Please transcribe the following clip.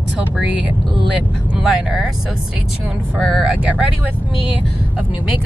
Tilbury lip liner. So stay tuned for a get ready with me of new makeup.